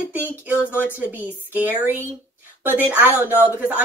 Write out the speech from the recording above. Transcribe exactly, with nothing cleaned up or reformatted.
Think it was going to be scary, but then I don't know because I'm.